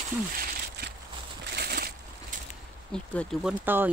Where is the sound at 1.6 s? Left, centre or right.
Right.